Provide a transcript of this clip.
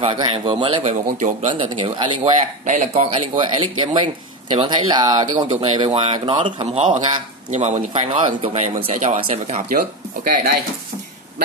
Và cửa hàng vừa mới lấy về một con chuột đến từ thương hiệu Alienware. Đây là con Alienware Elite Gaming. Thì bạn thấy là cái con chuột này bề ngoài của nó rất hầm hố bạn ha. Nhưng mà mình khoan nói về con chuột này, mình sẽ cho bạn xem về cái hộp trước. Ok, đây.